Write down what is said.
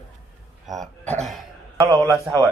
Ha, wallahi sax waay.